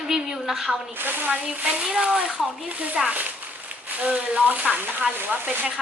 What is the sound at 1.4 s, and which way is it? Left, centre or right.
Speech, right.